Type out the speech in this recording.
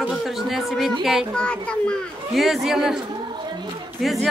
O'tirish nasib etgay. 100 yil 100.